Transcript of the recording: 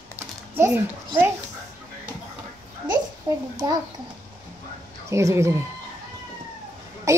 This for the dog. Sige, sige, sige.